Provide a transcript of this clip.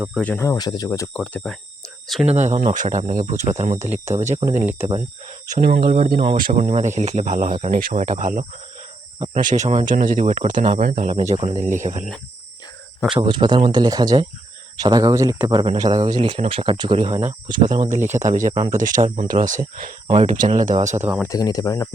প্রয়োজন হয় আমার সাথে যোগাযোগ করতে পারেন। স্ক্রিনে দেওয়া এখন নকশাটা আপনাকে ভুজপাতার মধ্যে লিখতে হবে, যে কোনো দিন লিখতে পারেন। শনি মঙ্গলবার দিন অমাবস্যা পূর্ণিমা দেখে লিখলে ভালো হয়, কারণ এই সময়টা ভালো। আপনার সেই সময়ের জন্য যদি ওয়েট করতে না পারেন তাহলে আপনি যে কোনো দিন লিখে ফেললেন। নকশা ভুজপাতার মধ্যে লেখা যায়, সাদা কাগজে লিখতে পারবেন না, সাদা কাগজে লিখলে নকশা কার্যকরী হয় না। ভুজপাতার মধ্যে লিখে তাবিজে প্রাণ প্রতিষ্ঠার মন্ত্র আছে, আমার ইউটিউব চ্যানেলে দেওয়া আছে, অথবা আমার থেকে নিতে পারেন।